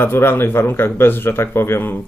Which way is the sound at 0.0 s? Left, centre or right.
Left.